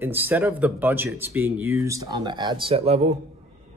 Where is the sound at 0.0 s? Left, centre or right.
Centre.